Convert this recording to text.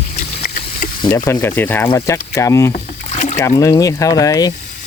เดี๋ยวเพิ่นก็สิถามว่าจักกำ กำหนึ่งมีเท่าไหร่